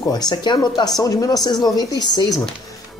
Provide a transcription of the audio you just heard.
Ó, isso aqui é a anotação de 1996, mano.